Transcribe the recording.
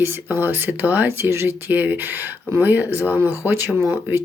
Ситуації життєві ми з вами хочемо.